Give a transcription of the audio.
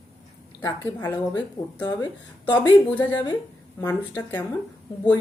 তাকে ভালোভাবে পড়তে হবে, তবেই বোঝা যাবে মানুষটা কেমন। বই।